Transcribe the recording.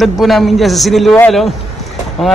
Po namin dyan sa Siniloan, no? Mga